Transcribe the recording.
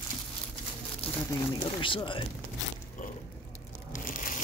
What are they on the other side? Oh.